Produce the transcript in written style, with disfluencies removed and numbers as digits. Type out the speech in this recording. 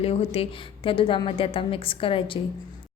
होते त्या दुधामध्ये आता मिक्स करायचे.